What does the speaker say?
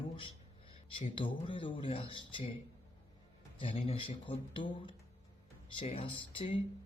সে দৌড়ে দৌড়ে আসছে, জানি না সে কদ্দূর সে আসছে।